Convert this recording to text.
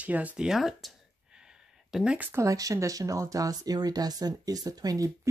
Tears d'Art. The next collection that Chanel does, Iridescent, is the 20B.